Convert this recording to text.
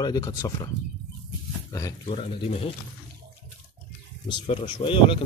الورقة دي كانت صفرة اهي، الورقة القديمة اهي مصفرة شوية، ولكن.